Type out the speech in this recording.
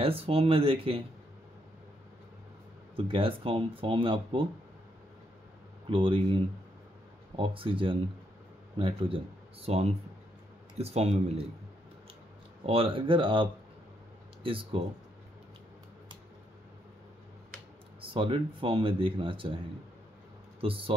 Gas form में देखें तो गैस फॉर्म में आपको chlorine, oxygen, nitrogen, सोन इस फॉर्म में मिलेगी। और अगर आप इसको सॉलिड फॉर्म में देखना चाहें तो।